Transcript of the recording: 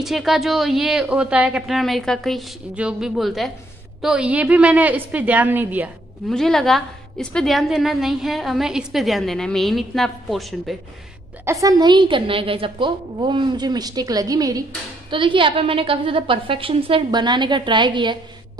पीछे का जो ये होता है कैप्टन अमेरिका की जो भी बोलते हैं, तो ये भी मैंने इस पर ध्यान नहीं दिया। मुझे लगा इस पर ध्यान देना नहीं है, हमें इस पर ध्यान देना है मेन इतना पोर्शन पे। तो ऐसा नहीं करना है गाइस आपको, वो मुझे मिस्टेक लगी मेरी। तो देखिए यहाँ पे मैंने काफ़ी ज़्यादा परफेक्शन से बनाने का ट्राई किया है।